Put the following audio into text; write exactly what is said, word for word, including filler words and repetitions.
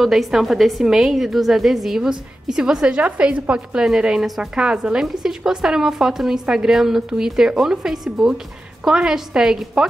Da estampa desse mês e dos adesivos. E se você já fez o Pocky Planner aí na sua casa, lembre-se de postar uma foto no Instagram, no Twitter ou no Facebook com a hashtag.